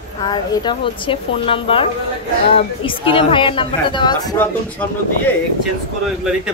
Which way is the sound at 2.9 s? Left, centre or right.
Centre.